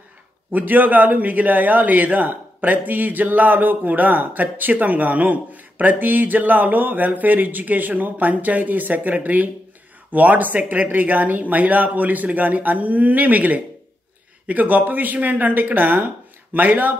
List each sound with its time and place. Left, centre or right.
0.5 s a man's voice: right